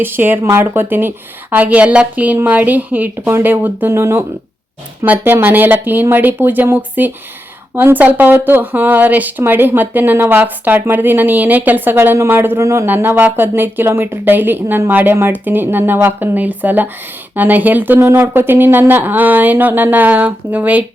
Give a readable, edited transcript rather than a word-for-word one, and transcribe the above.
Share ಮಾಡ್ಕೋತೀನಿ. ಹಾಗೆ ಎಲ್ಲ ಕ್ಲೀನ್ ಮಾಡಿ ಇಟ್ಕೊಂಡೆ ಉದ್ದನ್ನು. ಮತ್ತು ಮನೆಯೆಲ್ಲ ಕ್ಲೀನ್ ಮಾಡಿ, ಪೂಜೆ ಮುಗಿಸಿ, ಒಂದು ಸ್ವಲ್ಪ ಹೊತ್ತು ರೆಸ್ಟ್ ಮಾಡಿ ಮತ್ತೆ ನನ್ನ ವಾಕ್ ಸ್ಟಾರ್ಟ್ ಮಾಡಿದೆ. ನಾನು ಏನೇ ಕೆಲಸಗಳನ್ನು ಮಾಡಿದ್ರು ನನ್ನ walk 15 kilometre daily ನಾನು ಮಾಡೇ ಮಾಡ್ತೀನಿ. ನನ್ನ ವಾಕನ್ನು ನಿಲ್ಲಿಸಲ್ಲ. ನನ್ನ ಹೆಲ್ತನ್ನು ನೋಡ್ಕೋತೀನಿ. ನನ್ನ ಏನೋ ನನ್ನ ವೆಯ್ಟ್.